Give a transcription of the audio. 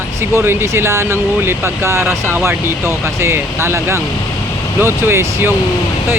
Siguro hindi sila nanghuli pagka rush hour dito kasi talagang no choice yung ito.